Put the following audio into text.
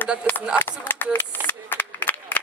Dat ist ein absolutes.